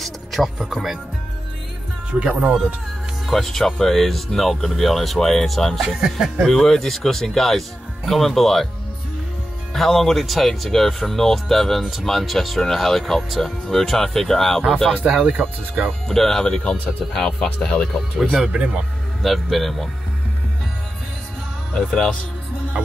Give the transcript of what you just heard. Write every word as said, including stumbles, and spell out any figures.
Chopper come in. Should we get one ordered? Quest Chopper is not going to be on its way anytime soon. We were discussing, guys, comment below. How long would it take to go from North Devon to Manchester in a helicopter? We were trying to figure it out. How fast do helicopters go? We don't have any concept of how fast a helicopter is. We've never been in one. Never been in one. Anything else?